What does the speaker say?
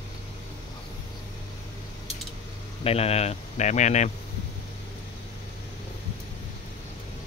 Đây là đẹp nha anh em.